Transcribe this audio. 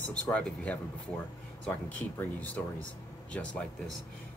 Subscribe if you haven't before, so I can keep bringing you stories just like this.